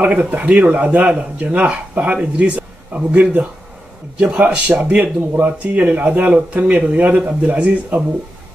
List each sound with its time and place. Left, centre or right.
0.0 s a man's voice: right